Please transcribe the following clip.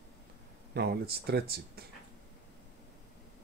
Now let's stretch it.